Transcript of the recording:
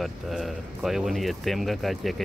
But kɔc wën ye them ke ka cie ke.